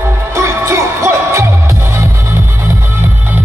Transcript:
3, 2, 1, go!